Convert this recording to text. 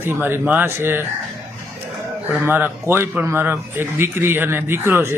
મારી મા છે, પણ મારા કોઈ પણ મારા એક દીકરી અને દીકરો છે.